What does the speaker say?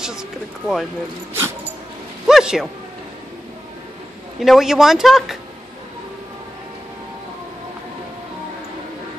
Just gonna climb in. Bless you. You know what you want, Tuck?